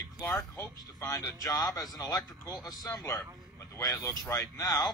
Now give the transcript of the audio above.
Clark hopes to find a job as an electrical assembler, but the way it looks right now,